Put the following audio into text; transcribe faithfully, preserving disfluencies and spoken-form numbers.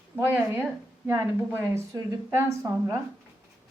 Boyayı, yani bu boyayı sürdükten sonra.